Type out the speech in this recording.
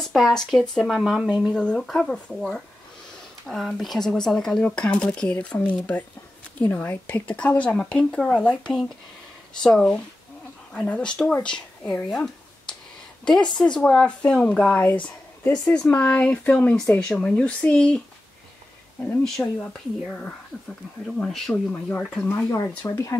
Baskets that my mom made me the little cover for, because it was like a little complicated for me, but you know, I picked the colors. I'm a pink girl. I like pink. So another storage area. This is where I film, guys. This is my filming station. When you see, and let me show you up here. If I can, I don't want to show you my yard because my yard is right behind.